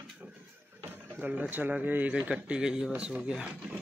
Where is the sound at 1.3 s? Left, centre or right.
Right.